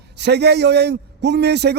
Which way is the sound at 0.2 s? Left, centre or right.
Right.